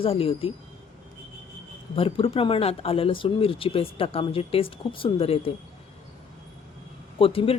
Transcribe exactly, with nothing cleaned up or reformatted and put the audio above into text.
झाली होती. भरपूर प्रमाणात आलं लसूण मिरची पेस्ट टाका, म्हणजे टेस्ट खूप सुंदर येते. कोथिंबीर.